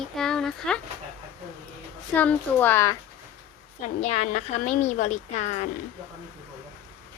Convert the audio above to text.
9 นะคะ ซ่อมตัว สัญญาณนะคะ ไม่มีบริการ